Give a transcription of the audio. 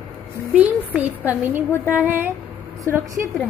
Being safe का meaning होता है सुरक्षित रहना।